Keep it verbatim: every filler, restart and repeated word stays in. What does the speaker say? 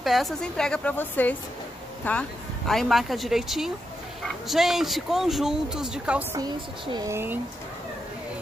Peças, entrega pra vocês, tá? Aí marca direitinho. Gente, conjuntos de calcinha e sutiã.